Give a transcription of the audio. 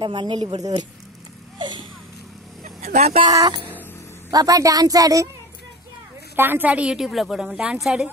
மண்ணெல்லி போடுது. பாப்பா பாப்பா டான்ஸ் ஆடு, டான்ஸ் ஆடு, யூடியூப்ல போடுவோம். டான்ஸ் ஆடு.